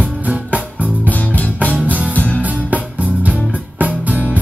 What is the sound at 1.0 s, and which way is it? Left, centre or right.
Music, left.